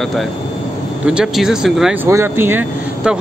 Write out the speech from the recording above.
जाता है। तो जब चीज़ें सिंक्रोनाइज हो जाती हैं तब।